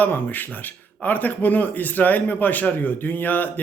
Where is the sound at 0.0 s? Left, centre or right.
Left.